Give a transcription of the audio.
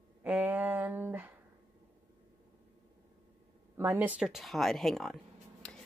And my Mr. Todd, hang on.